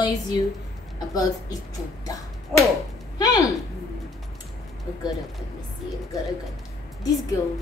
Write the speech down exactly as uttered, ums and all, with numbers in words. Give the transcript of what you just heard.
You about each other. Oh. Hmm. Oh God, oh God, let me see. Oh God, oh God. This girl.